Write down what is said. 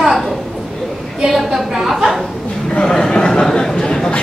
Chicago. Yella brava?